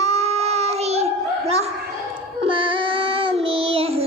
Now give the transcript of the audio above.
Bismillahirrahmanirrahim.